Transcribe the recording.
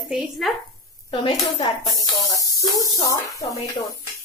ஸ்டேஜ்ல tomatoes add பண்ணிக்கோங்க. 2 சாப் டொமேட்டோஸ்.